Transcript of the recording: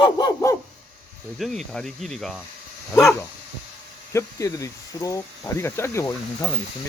대정이 다리 길이가 다르죠. 겹게들일수록 다리가 짧게 보이는 현상은 있습니다.